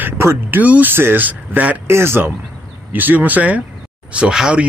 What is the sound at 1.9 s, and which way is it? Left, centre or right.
Speech, right.